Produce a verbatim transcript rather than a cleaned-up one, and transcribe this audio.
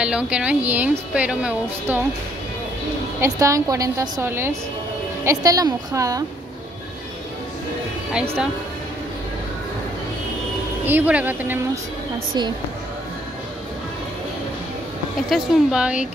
Pantalón que no es jeans, pero me gustó. Está en cuarenta soles. Esta es la mojada. Ahí está. Y por acá tenemos así. Este es un baggy.